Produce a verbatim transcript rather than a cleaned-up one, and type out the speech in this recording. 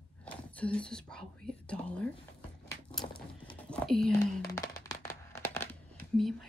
So this was probably a dollar. And me and my